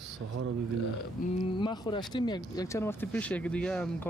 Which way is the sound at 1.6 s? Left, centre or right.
Centre.